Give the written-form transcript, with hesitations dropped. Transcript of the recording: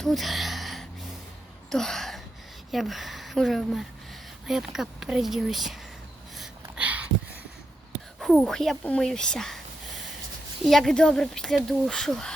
Тут, то я б вже вмер. А я поки передінусь. Хух, я помився. Як добре після душу.